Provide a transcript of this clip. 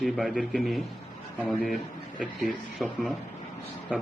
ভাইদেরকে নিয়ে আমাদের একটি স্বপ্ন। তা।